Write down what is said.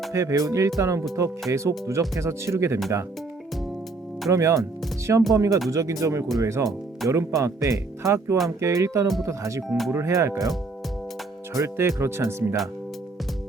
앞에 배운 1단원부터 계속 누적해서 치르게 됩니다. 그러면 시험 범위가 누적인 점을 고려해서 여름방학 때 타학교와 함께 1단원부터 다시 공부를 해야 할까요? 절대 그렇지 않습니다.